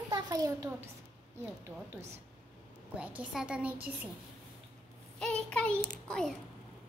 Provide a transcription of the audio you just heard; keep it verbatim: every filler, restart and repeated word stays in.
Não tá falando todos. E eu todos? Qual é que está da noite sim? Ei, caí, olha.